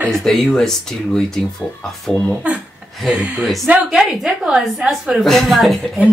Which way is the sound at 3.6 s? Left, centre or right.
Centre.